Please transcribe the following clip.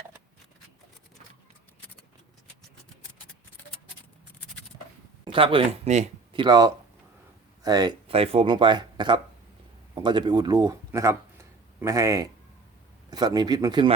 ครับก็นี่ที่เรา ใส่โฟมลงไปนะครับ มันก็จะไปอุดรูนะครับ ไม่ให้ สัตว์มีพิษมันขึ้นมา